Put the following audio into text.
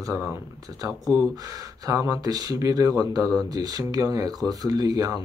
사람, 자꾸 사람한테 시비를 건다든지 신경에 거슬리게 하는.